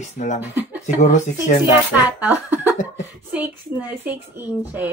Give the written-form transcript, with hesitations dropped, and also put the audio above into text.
Na lang. Siguro 6 yan dati. Yata to. 6 na, 6 inches.